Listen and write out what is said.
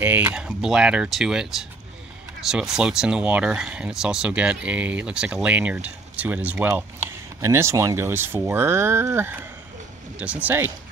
A bladder to it, so it floats in the water, and it's also got a, looks like a lanyard to it as well. And this one goes for, it doesn't say.